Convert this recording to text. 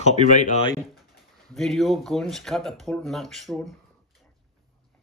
Copyright, aye. Video guns, catapult and axe throwing.